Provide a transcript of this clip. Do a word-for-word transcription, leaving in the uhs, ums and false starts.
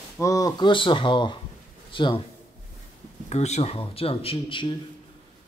哦，格式好，这样，格式好，这样进去。